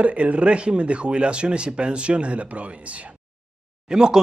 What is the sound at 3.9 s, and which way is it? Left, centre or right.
Speech, centre.